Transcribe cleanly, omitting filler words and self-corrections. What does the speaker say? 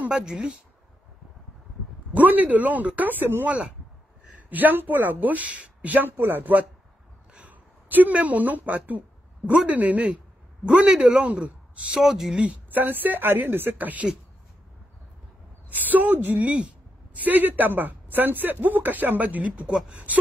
En bas du lit. Gros nez de Londres, quand c'est moi là, Jean-Paul à gauche, Jean-Paul à droite. Tu mets mon nom partout. Gros de Néné, gros nez de Londres, sors du lit. Ça ne sert à rien de se cacher. Sors du lit. Serge Tamba, ça ne sert. Vous vous cachez en bas du lit, pourquoi?